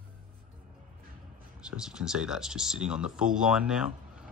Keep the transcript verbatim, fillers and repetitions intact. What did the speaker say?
So as you can see, that's just sitting on the full line now.